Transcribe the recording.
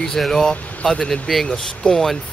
Reason at all other than being a scorned.